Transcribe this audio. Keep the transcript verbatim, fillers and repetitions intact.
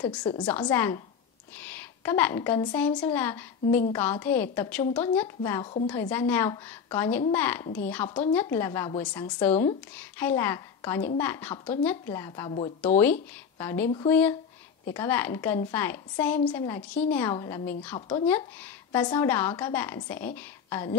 Thực sự rõ ràng. Các bạn cần xem xem là mình có thể tập trung tốt nhất vào khung thời gian nào. Có những bạn thì học tốt nhất là vào buổi sáng sớm, hay là có những bạn học tốt nhất là vào buổi tối, vào đêm khuya. Thì các bạn cần phải xem xem là khi nào là mình học tốt nhất. Và sau đó các bạn sẽ uh,